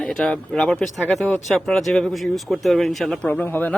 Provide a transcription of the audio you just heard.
এটা rubber paste থাকাতে হচ্ছে আপনারা যেভাবে খুশি ইউজ করতে পারবেন, ইনশাআল্লাহ প্রবলেম হবে না।